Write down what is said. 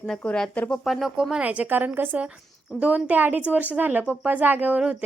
करूयात. तर पप्पा नको म्हणायचे, कारण कसं 2 ते 2.5 वर्ष झालं पप्पा जागेवर होते.